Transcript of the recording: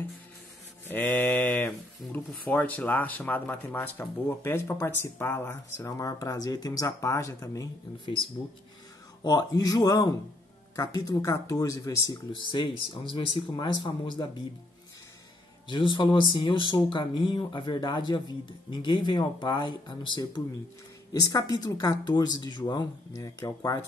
É um grupo forte lá, chamado Matemática Boa. Pede para participar lá, será um maior prazer. Temos a página também no Facebook. Ó, em João, capítulo 14, versículo 6, é um dos versículos mais famosos da Bíblia. Jesus falou assim: eu sou o caminho, a verdade e a vida. Ninguém vem ao Pai a não ser por mim. Esse capítulo 14 de João, né, que é o quarto